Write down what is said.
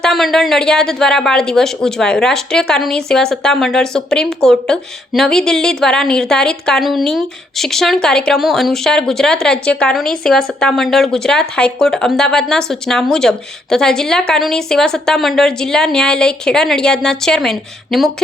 મંડળ નડિયાદ દ્વારા બાળ દિવસ ઉજવાયો. રાષ્ટ્રીય કાનૂની સેવા સત્તા મંડળ, સુપ્રીમ કોર્ટ, નવી દિલ્હી દ્વારા નિર્ધારિત કાનૂની શિક્ષણ કાર્યક્રમો અનુસાર ગુજરાત રાજ્ય કાનૂની સેવા સત્તા મંડળ, ગુજરાત હાઈકોર્ટ, અમદાવાદના સૂચના મુજબ તથા જિલ્લા કાનૂની સેવા સત્તા મંડળ, જિલ્લા ન્યાયાલય, ખેડા નડિયાદના ચેરમેન અને મુખ્ય